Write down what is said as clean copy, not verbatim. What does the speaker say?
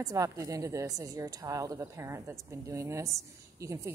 Have opted into this as you're a child of a parent that's been doing this, you can figure.